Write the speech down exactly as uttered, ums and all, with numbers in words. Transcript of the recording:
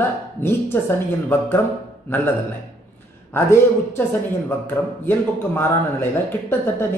நீச்ச சனியின் வக்ரம் நல்லதல்ல. அதே உச்ச சனியின் வக்ரம் இயல்புக்கு மாறான நிலையில கிட்டத்தட்ட.